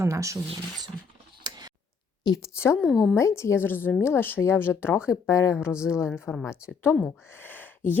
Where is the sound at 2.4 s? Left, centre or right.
Left.